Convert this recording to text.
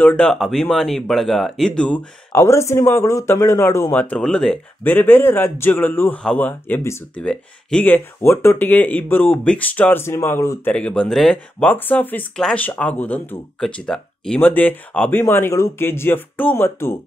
ದೊಡ್ಡ ಅಭಿಮಾನಿ ಬಳಗ ಇದ್ದು, ಅವರ ಸಿನಿಮಾಗಳು ತಮಿಳುನಾಡು ಮಾತ್ರವಲ್ಲದೆ ಬೇರೆ ಬೇರೆ ರಾಜ್ಯಗಳಲ್ಲೂ ಹವಾ ಎಬ್ಬಿಸುತ್ತಿವೆ. ಹೀಗೆ ಒಟ್ಟೊಟ್ಟಿಗೆ ಇಬ್ಬರು ಬಿಗ್ ಸ್ಟಾರ್ ಸಿನಿಮಾಗಳು ತೆರೆಗೆ ಬಂದರೆ box office clash ಆಗುವುದಂತೂ ಖಚಿತ. ಈ ಮಧ್ಯೆ ಅಭಿಮಾನಿಗಳು KGF 2 ಮತ್ತು